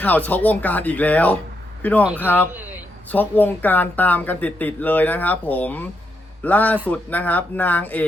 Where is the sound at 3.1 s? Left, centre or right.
Centre.